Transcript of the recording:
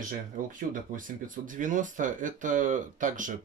Же LQ, допустим, 590, это также.